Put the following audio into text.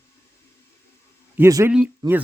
Jeżeli nie